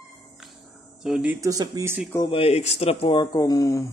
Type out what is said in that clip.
So dito sa PC ko may extra po akong